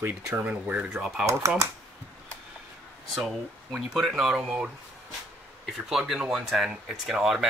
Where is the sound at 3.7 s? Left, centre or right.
Centre.